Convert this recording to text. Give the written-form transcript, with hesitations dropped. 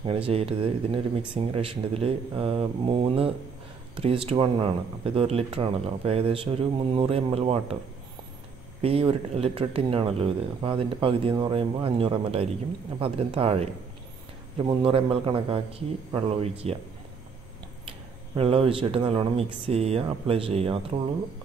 അങ്ങനെ ചെയ്യരുത്. ഇതിനൊരു മിക്സിങ് റേഷ്യോ ഉണ്ട്. ഇതിൽ 3:1 ആണ്. അപ്പോൾ ഇത് 1 ലിറ്റർ ആണല്ലോ. അപ്പോൾ ഏകദേശം ഒരു 300 ml water. അപ്പോൾ ഈ 1 ലിറ്റർ ടിന്നാണല്ലോ ഇത്. അപ്പോൾ അതിന്റെ പകുതി എന്ന് പറയുമ്പോൾ 500 ml ആയിരിക്കും. അപ്പോൾ അതിനും താഴെ ഒരു 300 ml കണക്കാക്കി വെള്ളം ഒഴിക്കുക. വെള്ളം ഒഴിച്ചിട്ട് നല്ലോണം മിക്സ് ചെയ്യുക, അപ്ലൈ ചെയ്യുക, അത്രേ ഉള്ളൂ.